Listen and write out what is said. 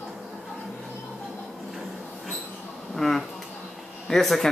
I guess I can.